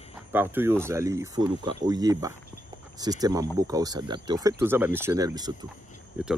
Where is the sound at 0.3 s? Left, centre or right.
Centre.